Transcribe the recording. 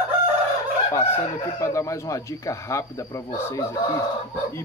Passando aqui para dar mais uma dica rápida para vocês aqui e